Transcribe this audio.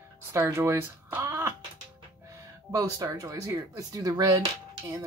Starjoys. Ah! Both Starjoys here. Let's do the red and the